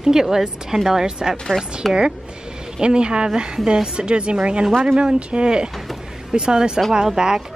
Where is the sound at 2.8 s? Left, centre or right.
Right.